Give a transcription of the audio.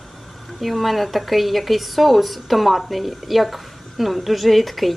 І у мене такий якийсь соус томатний, як, ну, дуже рідкий.